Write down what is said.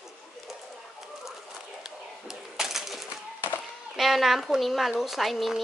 แมวน้ำพูนิมารุไซส์มินิ